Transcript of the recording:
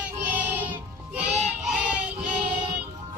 T A E.